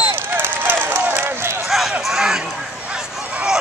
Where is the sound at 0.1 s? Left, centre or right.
Right.